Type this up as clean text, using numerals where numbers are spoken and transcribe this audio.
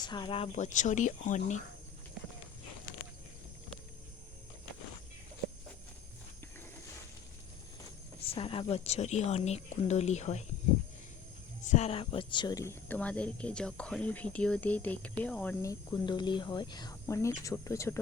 সারা বছরই অনেক কুন্দলি হয়। সারা বছরই তোমাদেরকে যখনই ভিডিও দিই দেখবে অনেক কুন্দলি হয়, অনেক ছোট ছোট।